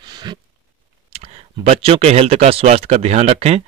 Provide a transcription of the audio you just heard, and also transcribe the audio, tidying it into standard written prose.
बच्चों के हेल्थ का, स्वास्थ्य का ध्यान रखें।